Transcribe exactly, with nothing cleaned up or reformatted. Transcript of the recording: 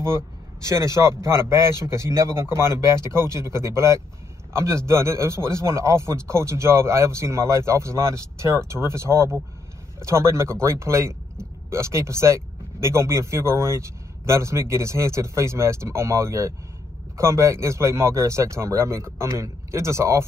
Shannon Sharpe trying to bash him because he never gonna come out and bash the coaches because they black. I'm just done. This, this is one of the awful coaching jobs I ever seen in my life. The offensive line is ter- terrific, horrible. Tom Brady make a great play, escape a sack. They gonna be in field goal range. Donovan Smith get his hands to the face mask on Myles Garrett. Come back, this play, Myles Garrett sack Tom Brady. I mean, I mean, it's just an awful.